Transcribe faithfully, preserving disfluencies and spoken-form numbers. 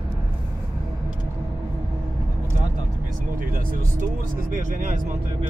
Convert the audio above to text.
Varbūt ērtāk, te, piemēram, notītājs ir uz stūres, kas bieži vien jāizmanto, jo